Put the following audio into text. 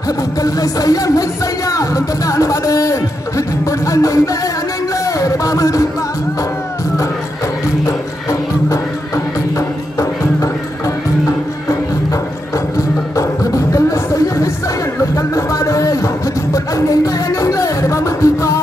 Bukan le sayang hai sayang lengkadan badeng. Pun angin le ba metiba. Bukan le sayang hai sayang lengkadan badeng. Pun angin le ba metiba.